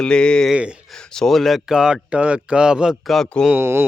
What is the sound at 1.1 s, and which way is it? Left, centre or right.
Speech, centre.